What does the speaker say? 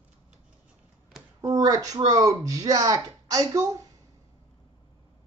Retro Jack Eichel.